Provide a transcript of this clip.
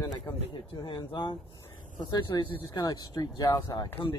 Then I come to here, two hands on. So essentially, this is just kind of like street joust. I come to